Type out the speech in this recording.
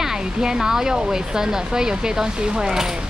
下雨天，然后又尾声了，所以有些东西会。